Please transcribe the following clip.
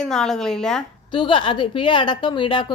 നാളുകളിലെ തുക അത് പിഴ അടക്കം ഈടാക്കും.